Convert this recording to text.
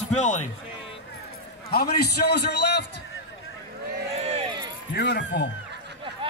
How many shows are left? Beautiful.